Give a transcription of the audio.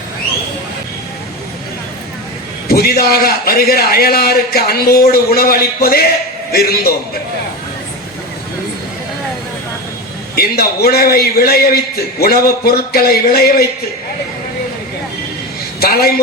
புதிதாக வருகிற அயலாருக்கு அன்போடு உணவளிப்பதே விருந்தோம்பல். இந்த உணவை விளைய வைத்து, உணவுப் பொருட்களை விளைய வைத்து தலைமுறை.